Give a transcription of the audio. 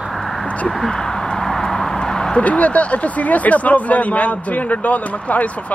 But you এটা serious না It's not funny, man. $300. My car is for.